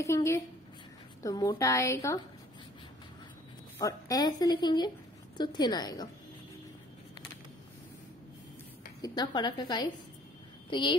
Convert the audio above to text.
लिखेंगे तो मोटा आएगा और ऐसे लिखेंगे तो थिन आएगा। कितना फर्क है गाइस। तो यही।